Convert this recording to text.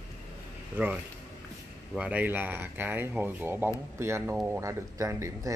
Rồi, và đây là cái hồi gỗ bóng piano đã được trang điểm thêm.